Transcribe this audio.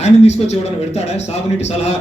ఆయన తీసుకొచ్చి ఎవడన్నా పెడతాడా సాగునీటి సలహా?